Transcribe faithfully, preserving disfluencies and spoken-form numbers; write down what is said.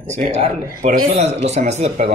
De Sí, pegarle. Por eso las- los semestres de, perdón,